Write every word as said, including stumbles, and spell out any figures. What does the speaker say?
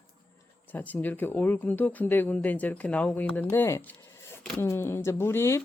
자, 지금 이렇게 올금도 군데군데 이제 이렇게 나오고 있는데, 음, 이제 물이.